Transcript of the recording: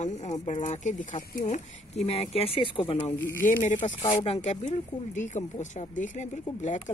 बना के दिखाती हूँ कि मैं कैसे इसको बनाऊंगी। ये मेरे पास काउ डंक है, बिल्कुल डीकम्पोस्ट, आप देख रहे हैं, बिल्कुल ब्लैक।